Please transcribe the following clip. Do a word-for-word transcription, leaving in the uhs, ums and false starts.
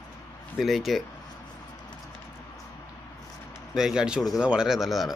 ഇതിലേക്ക് ഇതിലേക്ക് അടിച്ചു കൊടുക്കുന്നത് വളരെ നല്ലതാണ്.